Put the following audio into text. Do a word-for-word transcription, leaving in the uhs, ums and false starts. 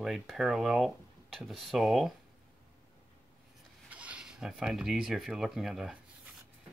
Laid parallel to the sole. I find it easier if you're looking at a